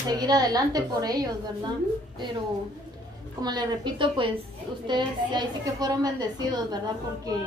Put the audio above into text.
Seguir adelante por ellos, ¿verdad? Pero como les repito, pues ustedes ahí sí que fueron bendecidos, ¿verdad? Porque